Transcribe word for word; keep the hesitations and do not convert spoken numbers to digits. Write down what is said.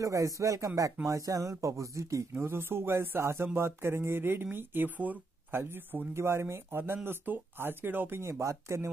Hello guys, welcome back my channel Pappu the Techno. तो so guys, आज हम बात करेंगे Redmi A four five G phone के बारे में। और then दोस्तों आज के टॉपिक में बात करने।